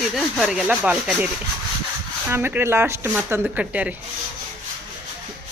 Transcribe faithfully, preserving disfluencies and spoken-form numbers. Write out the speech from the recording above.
ಇದು ಹೊರಗೆಲ್ಲ ಬಾಲ್ಕನಿ ರೀ. ಆಮೇಲೆ ಕಡೆ ಲಾಸ್ಟ್ ಮತ್ತೊಂದು ಕಟ್ಟ್ಯಾರಿ.